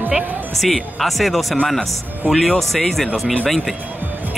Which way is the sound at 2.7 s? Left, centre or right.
Centre.